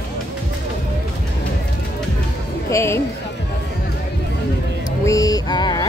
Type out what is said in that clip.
Okay. We are.